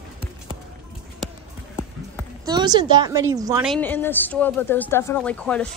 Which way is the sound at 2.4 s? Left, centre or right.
Centre.